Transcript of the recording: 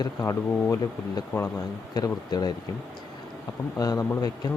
കാട് പോലെ പുല്ലൊക്കെ വളർന്ന് ഭയങ്കര വൃത്തികേടായിരിക്കും. അപ്പം നമ്മൾ വെക്കാൻ.